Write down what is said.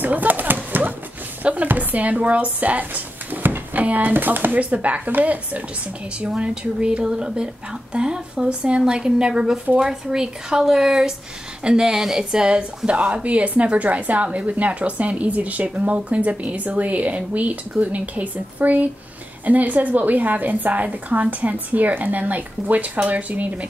So let's open up the Sandwhirlz set. And oh, here's the back of it. So just in case you wanted to read a little bit about that. Flow sand like never before, 3 colors. And then it says the obvious never dries out, made with natural sand, easy to shape and mold, cleans up easily, and wheat, gluten and casein free. And then it says what we have inside, the contents here, and then like which colors you need to mix.